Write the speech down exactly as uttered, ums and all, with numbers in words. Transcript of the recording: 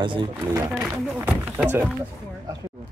That's it.